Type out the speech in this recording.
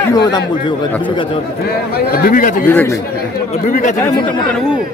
কিভাবে দাম বলছে ওকে? বিবেক আছে, বিবেক আছে, বিবেক নেই। বিবেক আছে। মোটা মোটা।